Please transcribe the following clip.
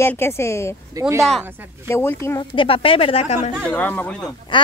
El que se hunda de último, de papel, ¿verdad, cámara? Que lo haga más bonito.